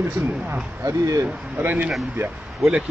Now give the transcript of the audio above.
هذه راني نعمل بها، ولكن.